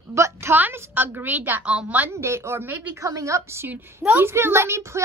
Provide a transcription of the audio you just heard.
But Thomas agreed that on Monday, or maybe coming up soon, he's gonna let me play.